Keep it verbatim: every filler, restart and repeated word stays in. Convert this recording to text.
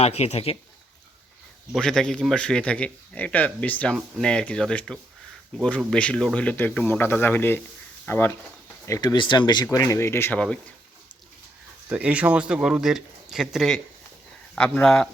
না খেয়ে থাকে, বসে থাকে কিংবা শুয়ে থাকে, একটা বিশ্রাম নেয় আর কি যথেষ্ট। গরু বেশি লোড হলে তো একটু মোটা তাজা হলে আবার একটু বিশ্রাম বেশি করে নেবে, এটাই স্বাভাবিক। তো এই সমস্ত গরুদের ক্ষেত্রে আপনারা।